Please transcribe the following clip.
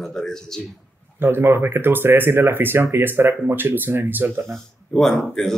Una tarea sencilla. La última vez que te gustaría decirle a la afición que ya espera con mucha ilusión el inicio del torneo. Y bueno, que nosotros